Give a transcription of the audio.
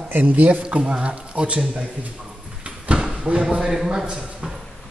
En 10,85. Voy a poner en marcha.